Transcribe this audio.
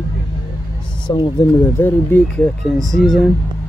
Some of them are very big, I can see them.